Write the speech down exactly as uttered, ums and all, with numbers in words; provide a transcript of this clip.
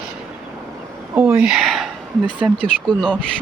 Ой, несем тяжку ношу.